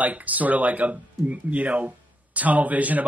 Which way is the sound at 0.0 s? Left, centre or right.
Right.